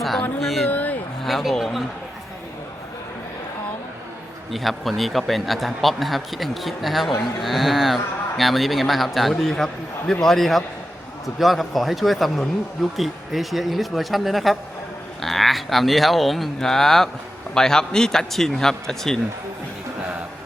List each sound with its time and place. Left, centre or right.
0.2 s speech: centre
0.7 s a sound: left
1.2 s speech: centre
4.5 s a man's voice: centre